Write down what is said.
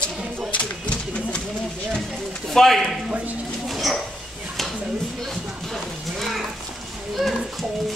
Fight!